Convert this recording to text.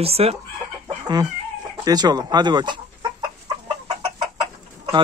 Hı. Geç oğlum, hadi bakayım.